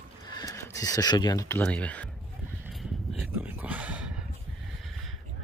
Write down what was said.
Si sta sciogliendo tutta la neve. Eccomi qua.